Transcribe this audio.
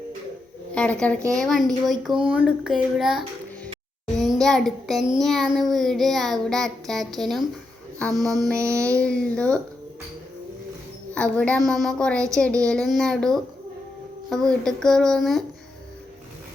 ഇടയ്ക്കിടയ്ക്ക് വണ്ടി പോയിക്കൊണ്ടിരിക്കുക ഇവിടെ. ഇതിന്റെ അടുത്ത് തന്നെയാണ് വീട്. അവിടെ അച്ചാച്ചനും അമ്മമ്മയുള്ളു. അവിടെ അമ്മമ്മ കുറേ ചെടികളും നടു. വീട്ടിൽ കയറുമെന്ന്.